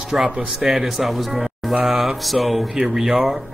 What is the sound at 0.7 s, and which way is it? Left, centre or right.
Speech, centre.